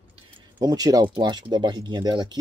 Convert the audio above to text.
Vamos tirar o plástico da barriguinha dela aqui.